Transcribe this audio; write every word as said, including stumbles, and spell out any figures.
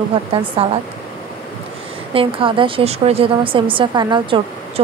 ভর্তা, সালাদ। দেন খাওয়া দাওয়া শেষ করে, যেহেতু আমার সেমিস্টার ফাইনাল।